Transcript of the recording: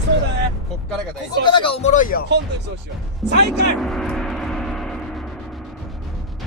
そうだね。こっからが大事。ここからがおもろいよ。本当にそうしよう。再開。